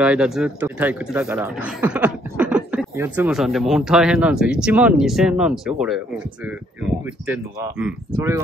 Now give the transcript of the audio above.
間ずっと退屈だから。いや、つむさんでも本当大変なんですよ。1万2000円なんですよ、これ。普通、売ってんのが。それが。